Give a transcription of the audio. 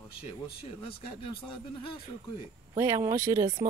Oh shit. Well, shit. Let's goddamn slide up in the house real quick. Wait, I want you to smoke.